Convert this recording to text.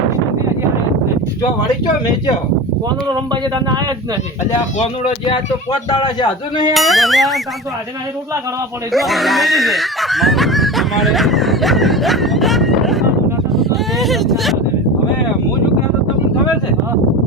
હજી આયા જ નહીં. ચો વળી ચો મેચ્યો? કોનો રમવા છે તમને આયા જ નથી. એટલે આ કોનુડો જે આ તો 5 દાડા છે, હજુ નહીં આવે? હવે તાર તો આજે ને આજે રોટલા કરવા પડે જો મેલી છે. તમારે હવે હું શું કહેતો તમને ખબર છે? હા.